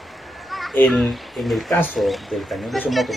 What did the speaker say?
En el caso del Cañón de Somoto,